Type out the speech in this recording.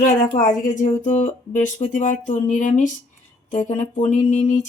দেখো আজকে যেহেতু বৃহস্পতিবার তো নিরামিষ, তো এখানে পনির নিয়ে নিয়েছি।